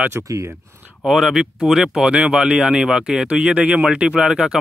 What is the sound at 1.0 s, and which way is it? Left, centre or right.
Speech, centre.